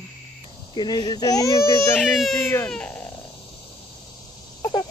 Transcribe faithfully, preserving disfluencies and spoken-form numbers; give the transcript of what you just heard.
¿Quién es ese niño que está en sillón?